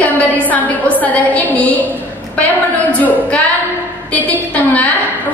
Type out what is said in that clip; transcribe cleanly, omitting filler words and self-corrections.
Gambar di samping ustazah ini, P menunjukkan titik tengah.